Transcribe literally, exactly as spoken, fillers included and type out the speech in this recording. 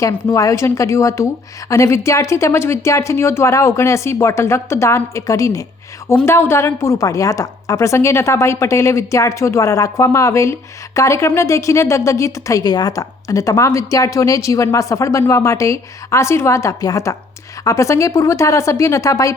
કેમ્પનું આયોજન કર્યું હતું અને વિદ્યાર્થી તેમજ વિદ્યાર્થીનીઓ દ્વારા ઓગણએંસી બોટલ રક્તદાન કરીને ઉમદા ઉદાહરણ પૂરું પાડ્યા હતા. આ પ્રસંગે નથાભાઈ પટેલે વિદ્યાર્થીઓ દ્વારા રાખવામાં આવેલ કાર્યક્રમને દેખીને દગદગિત થઈ ગયા હતા અને તમામ વિદ્યાર્થીઓને જીવનમાં સફળ બનવા માટે આશીર્વાદ આપ્યા હતા. આ પ્રસંગે પૂર્વ ધારાસભ્ય નથાભાઈ.